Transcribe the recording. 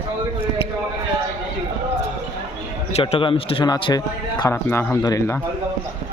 Chittagong station আছে, খারাপ না, আলহামদুলিল্লাহ।